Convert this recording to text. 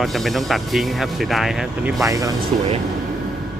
จำเป็นต้องตัดทิ้งครับเสียดายฮะตอนนี้ใบกำลังสวย